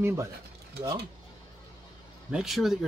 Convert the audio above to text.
Mean by that? Well, make sure that your